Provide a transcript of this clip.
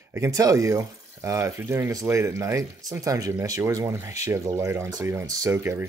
I can tell you, if you're doing this late at night, sometimes you miss. You always want to make sure you have the light on so you don't soak everything.